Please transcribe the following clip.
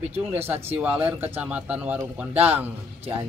Picung, Desa Ciwaler, Kecamatan Warung Kondang, Cianjur.